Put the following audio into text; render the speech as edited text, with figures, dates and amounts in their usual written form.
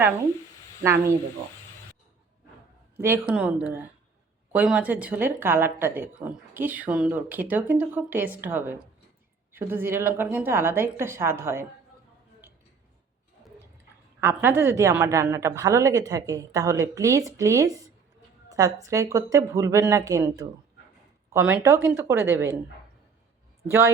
আমি নামিয়ে দেব। দেখুন বন্ধুরা, কই মাছের ঝোলের কালারটা দেখুন কি সুন্দর, খেতেও কিন্তু খুব টেস্ট হবে। শুধু জিরে লঙ্কার কিন্তু আলাদা একটা স্বাদ হয়। আপনাদের যদি আমার রান্নাটা ভালো লেগে থাকে তাহলে please please subscribe করতে ভুলবেন না কিন্তু, কমেন্টটাও কিন্তু করে দেবেন। জয়।